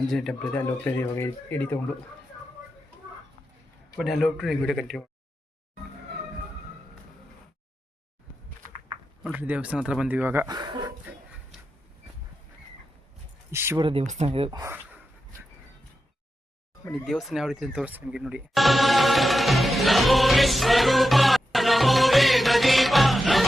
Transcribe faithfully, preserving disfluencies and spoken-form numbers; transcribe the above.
Anjaneya temple ಇದೆ, ಅಲ್ಲಿ ಹೋಗ್ತಾ ಇದೀವಿ ಇವಾಗ ಎಡಿ ತೊಗೊಂಡು. ಬನ್ನಿ, ಅಲ್ಲಿ ಹೋಗ್ಬಿಟ್ಟು ವಿಡಿಯೋ ಕಂಟಿನ್ಯೂ. ನೋಡ್ರಿ, ದೇವಸ್ಥಾನ ಹತ್ರ ಬಂದ್ವಿ ಇವಾಗ. ಈಶ್ವರ ದೇವಸ್ಥಾನ ಇದು. ಬನ್ನಿ, ದೇವಸ್ಥಾನ ಯಾವ ರೀತಿ ಅಂತ ತೋರಿಸ್ತೀನಿ ನಿಮಗೆ ನೋಡಿ.